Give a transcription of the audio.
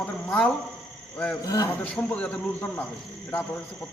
আমাদের মাল, আমাদের সম্পদ যাতে লুণ্ঠন না হয়, এটা আপনাদের কাছে।